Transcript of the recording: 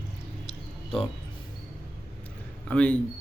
তো আমি।